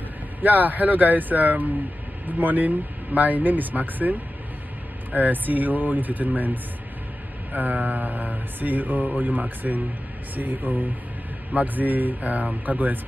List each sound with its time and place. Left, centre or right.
0.4 s speech: right